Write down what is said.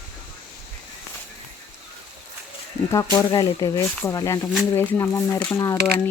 ఇంకా కూరగాయలు అయితే వేసుకోవాలి. అంతకుముందు వేసినాము మిరపనారు అన్నీ.